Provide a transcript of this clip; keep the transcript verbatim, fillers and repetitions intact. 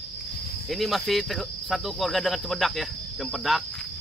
Ini masih satu keluarga dengan cempedak ya, cempedak.